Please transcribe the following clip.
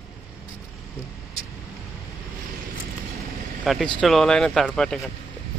కట్టించడం అయినా third party కట్టి.